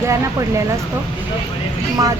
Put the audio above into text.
सगळ्यांना पडलेला असतो.